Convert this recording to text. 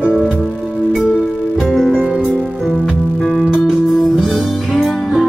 Looking.